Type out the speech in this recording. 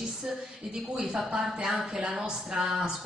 E di cui fa parte anche la nostra scuola.